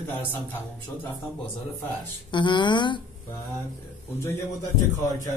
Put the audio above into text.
درسم تموم شد رفتم بازار فرش. بعد اونجا یه مدت که کار.